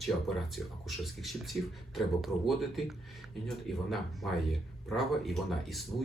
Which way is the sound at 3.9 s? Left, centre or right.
Centre.